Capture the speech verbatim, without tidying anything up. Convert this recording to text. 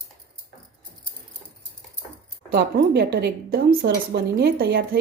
તો આપણું બેટર એકદમ સરસ બનીને તૈયાર થઈ.